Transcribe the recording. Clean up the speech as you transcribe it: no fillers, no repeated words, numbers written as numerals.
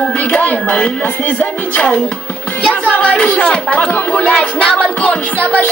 Убегаем, они нас не замечают. Я за Варюшей, потом гулять на балкон.